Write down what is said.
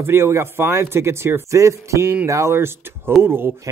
Video, we got 5 tickets here, $15 total.